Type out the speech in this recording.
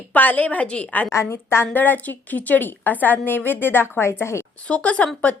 पालेभाजी आणि तांदळाची खिचडी असा नैवेद्य दाखवायचा आहे. सुख संपत्ती.